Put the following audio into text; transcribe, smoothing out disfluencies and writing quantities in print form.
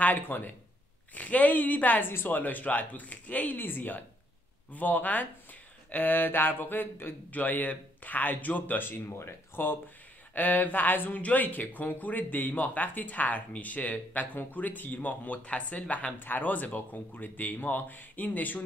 حل کنه. خیلی بعضی سوالاش راحت بود، خیلی زیاد، واقعا در واقع جای تعجب داشت این مورد. خب و از اونجایی که کنکور دیماه وقتی طرح می‌شه و کنکور تیرماه متصل و هم‌تراز با کنکور دیماه، این نشون.